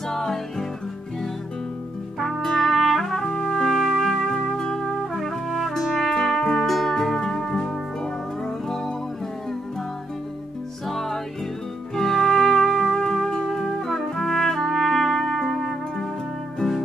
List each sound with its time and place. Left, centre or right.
0.1 s music: centre
2.4 s music: centre
3.6 s music: centre
4.6 s music: centre
10.9 s music: centre
13.3 s trumpet: centre
16.5 s music: centre